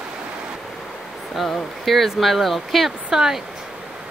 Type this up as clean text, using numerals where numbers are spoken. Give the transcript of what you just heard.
So here is my little campsite.